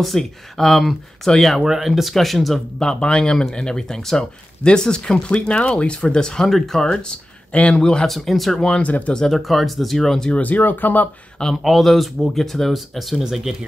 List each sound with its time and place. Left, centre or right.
0.2 s speech: centre
1.6 s speech: centre
1.9 s speech: centre
2.8 s speech: left
6.0 s speech: centre
6.4 s speech: centre
7.0 s speech: left
8.1 s speech: centre
8.5 s speech: left
8.8 s speech: left
9.3 s speech: centre
9.9 s speech: centre
10.3 s speech: left
11.6 s speech: centre